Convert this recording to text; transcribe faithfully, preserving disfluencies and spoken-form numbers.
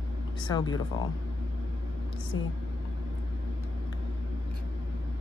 So beautiful. See?